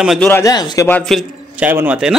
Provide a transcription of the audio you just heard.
मजदूर आ जाए उसके बाद फिर चाय बनवाते हैं ना।